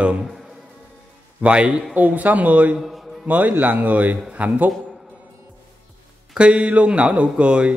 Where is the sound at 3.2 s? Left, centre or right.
Right.